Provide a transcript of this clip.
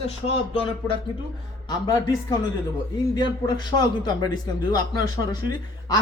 সব ধরনের প্রোডাক্ট কিন্তু আমরা ডিসকাউন্টে দিয়ে দেবো। ইন্ডিয়ান প্রোডাক্ট সহ কিন্তু আমরা ডিসকাউন্ট দিয়ে দেবো। আপনারা সরাসরি।